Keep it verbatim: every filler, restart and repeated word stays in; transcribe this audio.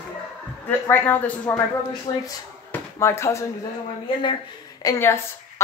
Th- right now, this is where my brother sleeps. My cousin who doesn't want to be in there. And yes,